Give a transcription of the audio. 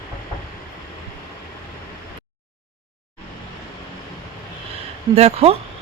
দেখো।